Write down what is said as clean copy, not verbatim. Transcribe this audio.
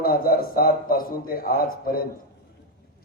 2007 पासून ते आजपर्यंत.